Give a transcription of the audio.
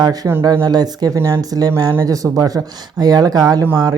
സാക്ഷി ഉണ്ടായിരുന്നല്ലോ SK ഫിനാൻസിലെ manager Subhash, അയാൾ കാല് മാറി.